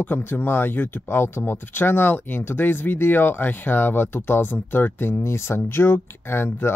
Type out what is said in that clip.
Welcome to my YouTube automotive channel. In today's video I have a 2013 Nissan Juke, and